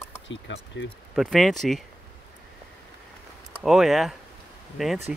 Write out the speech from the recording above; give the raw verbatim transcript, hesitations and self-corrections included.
Teacup too. But fancy. Oh yeah, fancy.